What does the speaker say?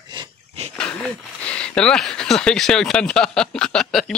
Tara na, sabi ko sa'yo, magtandaan ka.